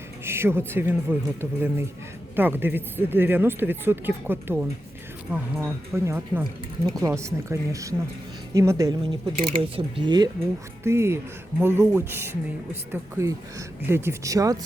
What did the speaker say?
З чого це він виготовлений? Так, 90% котон. Ага, понятно. Ну, класний, звісно. І модель мені подобається. Ух ти, молочний, ось такий для дівчат.